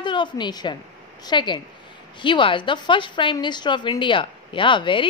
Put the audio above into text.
Of nation. Second, he was the first Prime Minister of India. Yeah, very